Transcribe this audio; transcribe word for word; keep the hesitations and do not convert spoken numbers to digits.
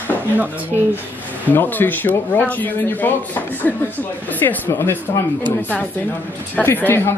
Not too Not too short. Rog, you in your box? What's the estimate on this diamond, In the please? thousand. That's it.